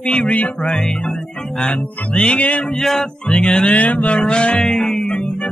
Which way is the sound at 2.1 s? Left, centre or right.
Left.